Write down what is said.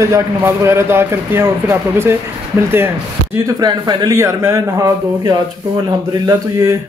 जाकर नमाज़ वगैरह अदा करती हैं और फिर आप लोगों से मिलते हैं। जी तो फ्रेंड फाइनली यार मैं नहा धो के आ चुका हूँ अल्हम्दुलिल्लाह। तो ये।